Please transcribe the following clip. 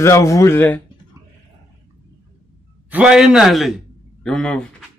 Tafute. Finally.